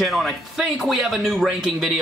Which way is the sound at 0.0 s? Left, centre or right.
Centre.